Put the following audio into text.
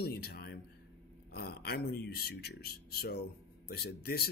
Time, I'm going to use sutures. So, like I said, this